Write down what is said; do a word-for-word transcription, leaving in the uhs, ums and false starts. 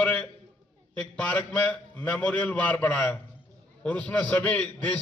एक पार्क में मेमोरियल वार बनाया और उसमें सभी देश।